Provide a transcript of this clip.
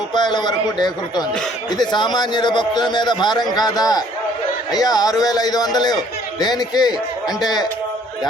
రూపాయల వరకు డేకురుతోంది. ఇది సామాన్యుల భక్తుల మీద భారం కాదా? అయ్యా 6,500 దేనికి అంటే?